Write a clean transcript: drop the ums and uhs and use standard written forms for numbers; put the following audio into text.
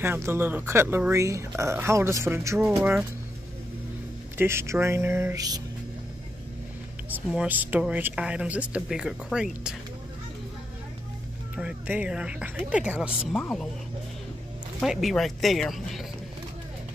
Have the little cutlery holders for the drawer, dish drainers, some more storage items. It's the bigger crate right there. I think they got a smaller one. Might be right there.